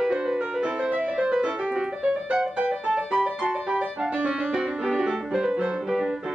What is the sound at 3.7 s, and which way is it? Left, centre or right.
Music, right.